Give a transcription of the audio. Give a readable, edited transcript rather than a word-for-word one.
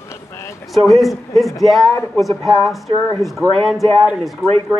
So his dad was a pastor, his granddad and his great-granddad.